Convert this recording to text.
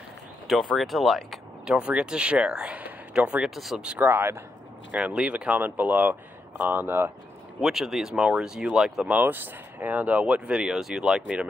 Don't forget to like, don't forget to share, don't forget to subscribe, and leave a comment below on which of these mowers you like the most and what videos you'd like me to make.